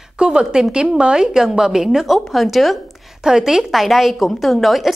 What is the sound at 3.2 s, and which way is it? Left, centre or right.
Speech, right.